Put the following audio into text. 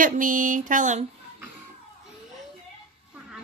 Get me. Tell him.